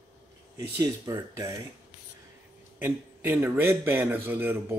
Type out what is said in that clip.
It's his birthday. And then the red band is a little boy.